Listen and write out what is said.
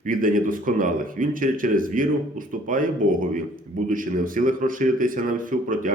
Відання досконалих, він через віру уступає Богові, будучи не в силах розширитися на всю протяжність.